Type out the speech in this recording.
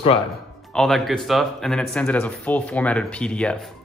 All that good stuff, and then it sends it as a full formatted PDF.